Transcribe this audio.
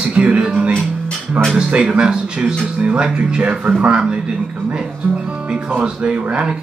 Executed by the state of Massachusetts in the electric chair for a crime they didn't commit because they were anarchists.